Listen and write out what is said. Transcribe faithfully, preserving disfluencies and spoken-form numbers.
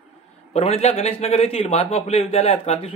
परभणीतल्या गणेशनगर येथील महात्मा फुले विद्यालयात क्रांती.